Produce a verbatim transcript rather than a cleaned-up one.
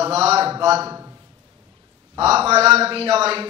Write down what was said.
बाजार बद। आप अला नबीना।